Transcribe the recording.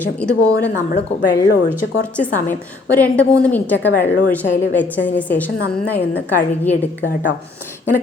ഇതുപോലെ നമ്മൾ വെള്ളം ഒഴിച്ച് കുറച്ച് സമയം ഒരു 2-3 മിനിറ്റൊക്കെ വെള്ളം ഒഴിച്ച് അതിൽ വെച്ചതിന് ശേഷം നന്നായി ഒന്ന് കഴുകിയെടുക്കുക കേട്ടോ. ഇങ്ങനെ.